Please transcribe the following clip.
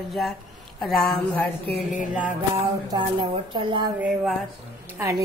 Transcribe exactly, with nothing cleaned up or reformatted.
जात. राम हरकी लीला गावतान उचलावे वात आणि.